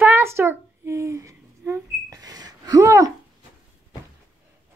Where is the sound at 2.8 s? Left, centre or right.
Right.